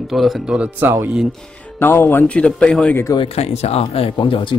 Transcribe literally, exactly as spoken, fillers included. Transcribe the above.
多的很多的噪音。然后玩具的背后也给各位看一下啊，哎，广角镜。